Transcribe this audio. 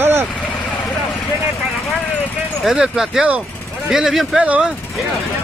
Es del plateado. Viene bien pedo, ¿eh?